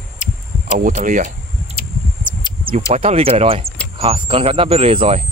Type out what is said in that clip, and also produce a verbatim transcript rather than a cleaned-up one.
A outra ali, ó. E o pai tá ali, galera, ó. Rascando já na beleza, ó.